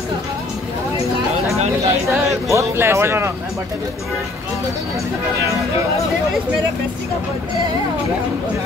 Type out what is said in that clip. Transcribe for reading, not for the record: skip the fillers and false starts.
बहुत फ्लैश है। मेरे बेस्टी का बर्थडे है।